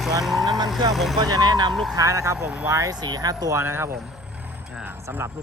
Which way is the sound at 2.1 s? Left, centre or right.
Right.